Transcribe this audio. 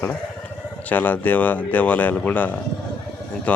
చాలా దేవాలయాలు కూడా ఎంతో.